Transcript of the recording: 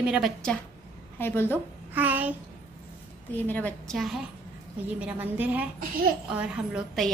मेरा बच्चा हाय बोल दो। हाय। तो ये मेरा बच्चा है और ये मेरा मंदिर है और हम लोग तैयार।